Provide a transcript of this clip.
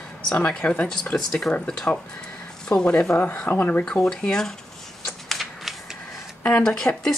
So I'm okay with that. Just put a sticker over the top for whatever I want to record here. And I kept this.